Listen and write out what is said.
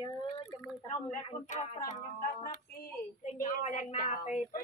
ចាំមើល ខ្ញុំលែកូនប្រុសប្រាប់ ខ្ញុំដល់ប្រាប់គេ លេងល្អយ៉ាងណាទេ។